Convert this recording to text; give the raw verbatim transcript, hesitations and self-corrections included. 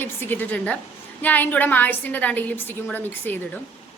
Lipstick ഇട്ടിട്ടുണ്ട്. ഞാൻ അതിന്റെ കൂടെ മാഴ്സിന്റെ താണ്ട് ഈ ലിപ്സ്റ്റിക്കും കൂടെ മിക്സ് ചെയ്തിടും.